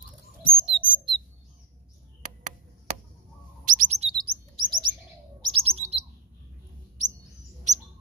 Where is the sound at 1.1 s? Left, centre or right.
Right.